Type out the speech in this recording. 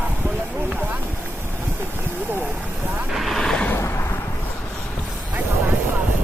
คนละรุ่นกัน